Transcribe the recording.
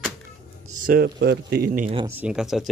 Seperti ini ya, singkat saja.